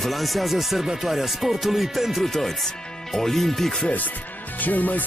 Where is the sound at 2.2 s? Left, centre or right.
Centre.